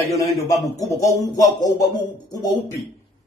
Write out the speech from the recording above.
Jiona wewe ndio babu kubwa kwa ubabu kubwa upi?